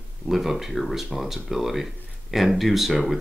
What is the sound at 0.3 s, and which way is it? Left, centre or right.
Speech, centre.